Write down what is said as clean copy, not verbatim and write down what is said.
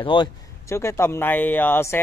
Thôi. Chứ cái tầm này xe.